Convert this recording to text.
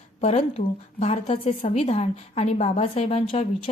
परंतु भारताचे संविधान आणि बाबासाहेबांच्या विचार.